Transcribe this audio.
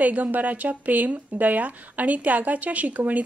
पैगंबराच्या प्रेम, दया आणि त्यागाच्या शिकवणीचा.